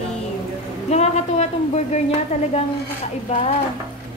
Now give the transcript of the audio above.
Nakakatuwa tong burger niya. Talagang kakaiba.